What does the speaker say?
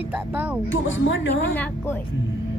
Tak tahu. Tu macam mana? Penakut.